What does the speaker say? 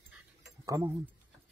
Kommer hun?